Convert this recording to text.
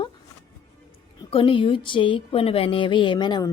కొన్ని యూజ్ చేయకపోయినవి అనేవి ఏమైనా.